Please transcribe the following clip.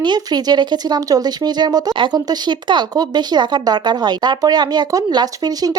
নিয়ে ফ্রিজে রেখেছিলাম 40 মিনিটের মতো। এখন তো শীতকাল, খুব বেশি রাখার দরকার হয়। তারপরে আমি এখন লাস্ট ফিনিশিংটা।